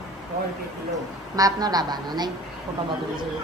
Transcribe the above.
100 રૂપિયા કિલો. માપનો લાવવાનો નહીં, ખોટો બગડી જાય.